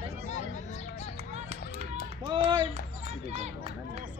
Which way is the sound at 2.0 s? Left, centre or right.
Centre.